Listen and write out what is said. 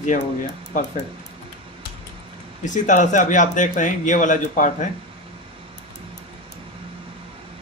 ये हो गया परफेक्ट। इसी तरह से अभी आप देख रहे हैं ये वाला जो पार्ट है।